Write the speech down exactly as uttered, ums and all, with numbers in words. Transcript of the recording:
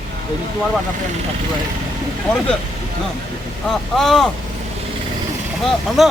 രജിത് കുമാർ പറഞ്ഞപ്പോൾ ഞങ്ങൾ ശത്രുവായി. കുറച്ച് ആ ആ ആ അപ്പൊ അണ്ണാ.